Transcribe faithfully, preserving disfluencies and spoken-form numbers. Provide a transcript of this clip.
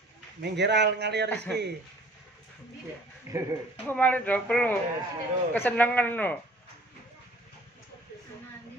Minggir al ngalir Rizky. Aku malah double lo. Kesenengan lo.